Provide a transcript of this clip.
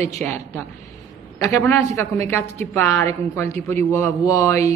È certa. La carbonara si fa come cazzo ti pare, con qual tipo di uova vuoi,